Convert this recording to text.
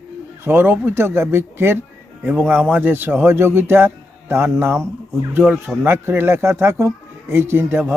স্বরোপিত বৃক্ষের এবং আমাদের সহযোগিতার তার নাম উজ্জ্বল স্বর্ণাক্ষরে লেখা থাকুক, এই চিন্তা।